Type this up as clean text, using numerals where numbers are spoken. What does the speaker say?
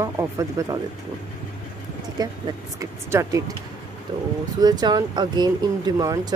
Offer बता देती हूँ, ठीक है। Let's get started. तो सूरज चांद again in demand.